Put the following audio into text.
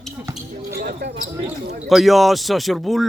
Kaya sa Sureball.